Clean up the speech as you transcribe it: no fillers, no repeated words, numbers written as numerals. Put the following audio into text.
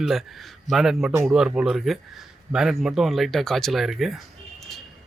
இல்லை, பேனட் மட்டும் விடுவார் போல் இருக்குது. பேனட் மட்டும் லைட்டாக காய்ச்சலாக இருக்குது.